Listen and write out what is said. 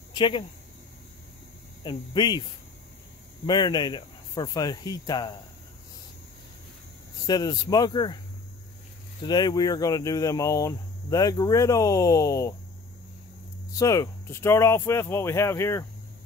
Chicken and beef marinated for fajitas. Instead of the smoker, today we are going to do them on the griddle. So, to start off with, what we have here.